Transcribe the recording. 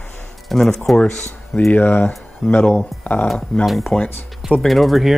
And then of course the metal mounting points. Flipping it over here.